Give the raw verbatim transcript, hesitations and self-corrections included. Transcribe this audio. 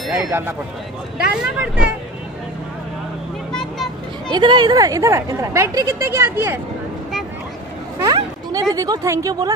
नहीं, डालना पड़ता है। डालना पड़ता है। इधर आ, इधर आ, इधर आ, इधर आ। बैटरी कितने की आती है? हाँ? तूने दीदी को thank you बोला?